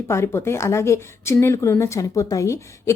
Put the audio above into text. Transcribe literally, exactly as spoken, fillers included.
పారిపోతాయి. అలాగే చిన్న ఎలుకలున్న చనిపోతాయి.